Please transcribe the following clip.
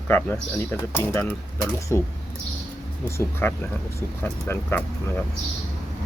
กลับนะ อันนี้เป็นสปริงดันลูกสูบ ลูกสูบคลัตช์นะฮะลูกสูบคลัตช์ดันกลับนะครับ